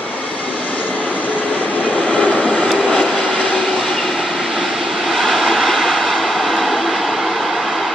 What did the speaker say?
(no speech)